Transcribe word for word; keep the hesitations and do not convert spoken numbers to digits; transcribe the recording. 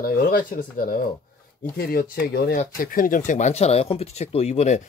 여러 가지 책을 쓰잖아요. 인테리어 책, 연애학 책, 편의점 책 많잖아요. 컴퓨터 책도 이번에.